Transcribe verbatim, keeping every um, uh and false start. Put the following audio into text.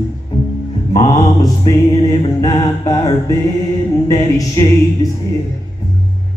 Mama spent every night by her bed, and Daddy shaved his head.